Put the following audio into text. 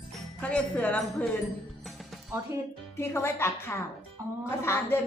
เขาเรียกเสือลำพืน อ๋อที่ ที่เขาไว้ตักข้าว อ๋อ เขาสานด้วย